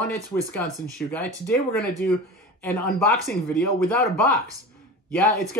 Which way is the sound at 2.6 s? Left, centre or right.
Centre.